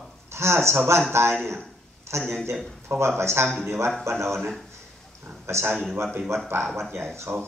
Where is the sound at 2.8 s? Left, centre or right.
Right.